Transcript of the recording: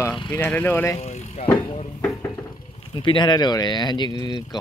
Pinah dalo lé. Pinah dalo lé, hanjeuet keu koh.